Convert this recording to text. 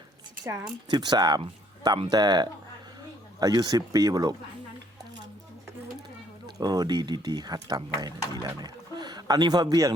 13 13 ตำแต่อายุ 10 ปีบ่ลูก เออ ดี ดี ดี หัดตำไว้นะ ดีแล้วเนี่ย อันนี้พระเบี้ยง